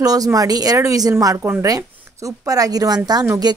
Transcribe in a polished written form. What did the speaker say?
Close ಮಾಡಿ 2 whistle ಮಾಡಿಕೊಂಡ್ರೆ super ಆಗಿರುವಂಥ ನುಗ್ಗೆ.